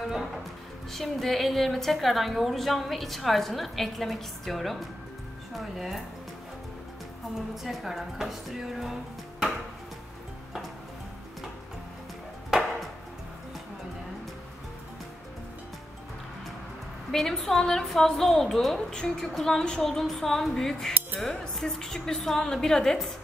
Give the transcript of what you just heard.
Şimdi ellerimi tekrardan yoğuracağım ve iç harcını eklemek istiyorum. Şöyle hamurumu tekrardan karıştırıyorum. Şöyle. Benim soğanlarım fazla oldu. Çünkü kullanmış olduğum soğan büyüktü. Siz küçük bir soğanla bir adet